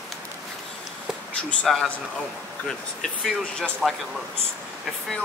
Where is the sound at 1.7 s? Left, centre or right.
Centre.